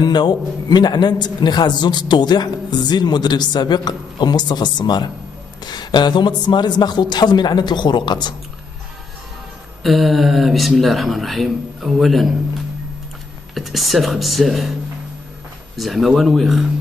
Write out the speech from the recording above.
أنه min ɛnant niɣ rezzunt التوضيح zi المدرب السابق مصطفى السماري. Tawmat Ssmari, zeɛma ad ax-tweḍḍḥeḍ min ɛnant الخروقات. بسم الله الرحمن الرحيم. أولا، tأسفx bezzaf. Zeɛma wa nwiɣ.